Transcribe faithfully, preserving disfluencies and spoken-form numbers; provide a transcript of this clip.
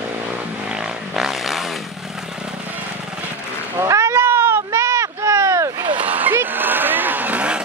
Allô, merde! Vite!